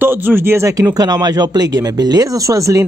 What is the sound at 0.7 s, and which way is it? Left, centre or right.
Speech, right.